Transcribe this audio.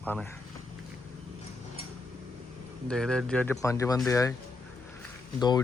آپاں نے۔ دیکھدے جے اج پنج بندے آئے، دو۔